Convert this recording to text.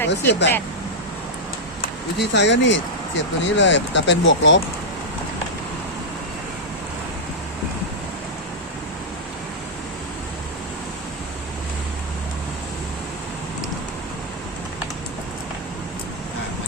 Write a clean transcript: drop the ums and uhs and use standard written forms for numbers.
ไว้เสียบแบต วิธีใช้ก็นี่เสียบตัวนี้เลยจะเป็นบวกลบ